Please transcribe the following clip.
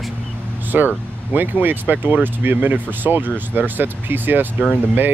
Sir, when can we expect orders to be amended for soldiers that are set to PCS during the May